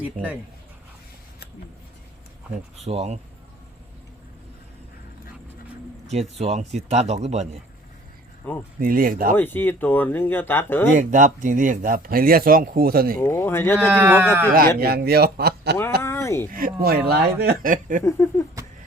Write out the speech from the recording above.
ติดเลย 62 72 สิตัดออกหรือบ่นี่ เอ้า นี่เลขดับ โอ้ย สี่ตัวนึงจะตัดเถอะ เลขดับ นี่เลขดับ ให้เหลือสองคู่เท่านี้ โอ้ ให้เหลือแต่ 16 กับ 17 ล่างอย่างเดียว ว้าย ห่วยหลายเด้อ